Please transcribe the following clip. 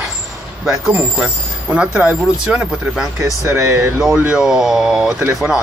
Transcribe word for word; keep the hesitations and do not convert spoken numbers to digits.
Beh, comunque, un'altra evoluzione potrebbe anche essere l'olio telefonato.